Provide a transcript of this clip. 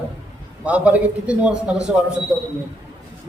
महापालिकेत किती नगरसेवक आणू शकता तुम्ही?